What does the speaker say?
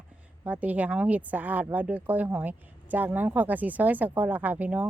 ว่าแต่เฮาเฮ็ดสะอาดว่าด้วยก้อยหอย จากนั้นข้อยก็สิซอยซะก่อนล่ะค่ะพี่น้อง